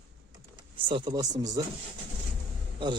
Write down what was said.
Start'a bastığımızda.